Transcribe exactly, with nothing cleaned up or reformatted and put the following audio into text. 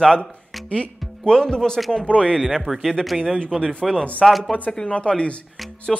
E quando você comprou ele, né? Porque dependendo de quando ele foi lançado, pode ser que ele não atualize. Se eu